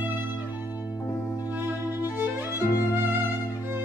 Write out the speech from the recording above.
(no speech)